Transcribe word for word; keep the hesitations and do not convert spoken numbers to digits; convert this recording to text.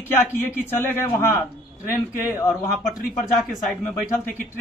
क्या किए कि चले गए वहाँ ट्रेन के और वहाँ पटरी पर जाके साइड में बैठल थे कि।